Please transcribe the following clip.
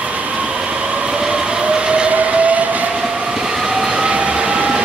(no speech)